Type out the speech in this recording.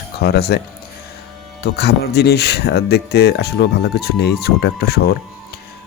খাওয়ার আছে। তো খাবার জিনিস দেখতে আসলে ভালো কিছু নেই, ছোট একটা শহর।